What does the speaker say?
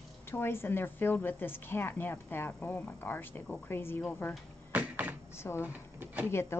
toys, and they're filled with this catnip that, oh my gosh, they go crazy over. So you get those.